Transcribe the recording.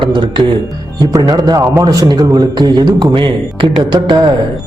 நடந்திருக்கு. இப்படி நடந்த அமானுஷ நிகழ்வுகளுக்கு எதுக்குமே கிட்டத்தட்ட